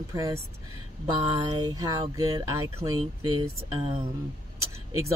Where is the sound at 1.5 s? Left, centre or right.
Centre.